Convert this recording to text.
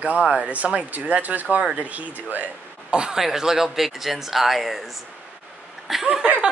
God, did somebody do that to his car or did he do it? Oh my gosh, look how big Jen's eye is.